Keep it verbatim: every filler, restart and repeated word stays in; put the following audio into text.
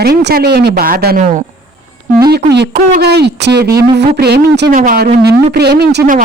భరించలేని బాధను నీకు ఎక్కువగా ఇచ్చేది నువ్వు ప్రేమించిన వారు నిన్ను ప్రేమించిన.